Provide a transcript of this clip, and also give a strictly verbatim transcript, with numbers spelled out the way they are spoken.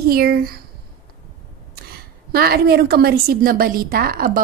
Here, maaari meron ka ma-receive na balita about